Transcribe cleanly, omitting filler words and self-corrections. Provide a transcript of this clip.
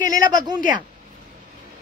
केलेला बघून घ्या.